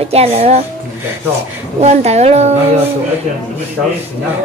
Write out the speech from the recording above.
Cha lỡ quan tử luôn.